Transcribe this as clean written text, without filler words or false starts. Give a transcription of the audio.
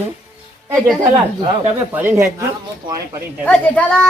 એ જેઠાલાલ, તમે ભરીને હેડજો. હું પાણી ભરીને એ જેઠાલાલ.